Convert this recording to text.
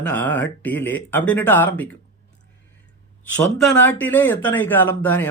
நாட்டிலே அப்படின்னுட்டு ஆரம்பிக்கும். சொந்த நாட்டிலே எத்தனை காலம்தான்.